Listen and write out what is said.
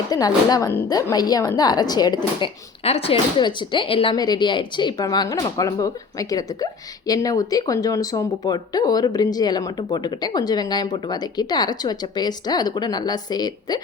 நல்லா வந்து மையாக வந்து அரைச்சி எடுத்துக்கிட்டேன். அரைச்சி எடுத்து வச்சுட்டு எல்லாமே ரெடி ஆயிடுச்சு. இப்போ வாங்க நம்ம குழம்பு வைக்கிறதுக்கு எண்ணெய் ஊற்றி கொஞ்சோண்டு சோம்பு போட்டு ஒரு பிரிஞ்சி இலை மட்டும் போட்டுக்கிட்டேன். கொஞ்சம் வெங்காயம் போட்டு வதக்கிட்டு அரைச்சி வச்ச பேஸ்ட்டை அது கூட நல்லா சேர்த்து.